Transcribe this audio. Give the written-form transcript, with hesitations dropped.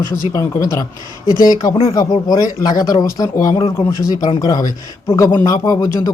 কর্মসূচি পালন করবেন তারা। এতে কাপড়ের কাপড় পরে লাগাতার অবস্থান ও আমরণ কর্মসূচি পালন করা হবে। প্রজ্ঞাপন না পাওয়া পর্যন্ত।